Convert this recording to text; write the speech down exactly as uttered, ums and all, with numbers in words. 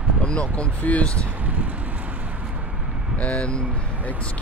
I'm not confused, and excuse.